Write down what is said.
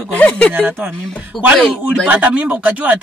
Kwa mtu mwenye anatoa mimba. Kwani ulipata mimba ukajua?